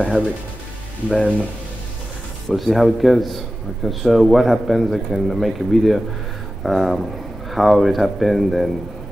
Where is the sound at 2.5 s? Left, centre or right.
Centre.